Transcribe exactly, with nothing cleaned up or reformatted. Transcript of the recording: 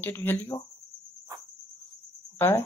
Value by.